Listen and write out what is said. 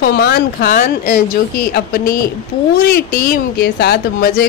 फहमान खान जो कि अपनी पूरी टीम के साथ मजे।